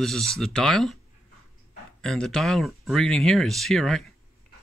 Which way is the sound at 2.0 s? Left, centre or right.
Centre.